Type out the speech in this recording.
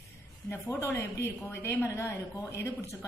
இந்த ஃபோட்டோவில் எப்படி இருக்கோ இதே மாதிரி தான் இருக்கும். எது பிடிச்சிருக்கோ.